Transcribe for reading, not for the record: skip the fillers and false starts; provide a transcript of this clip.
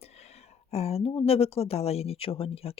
Ну, не викладала я нічого, ніяких.